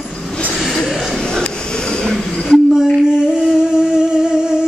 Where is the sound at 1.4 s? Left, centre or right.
Centre.